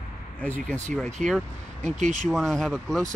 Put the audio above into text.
As you can see right here, in case you want to have a close